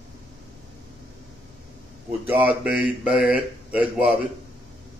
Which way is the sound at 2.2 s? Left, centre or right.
Centre.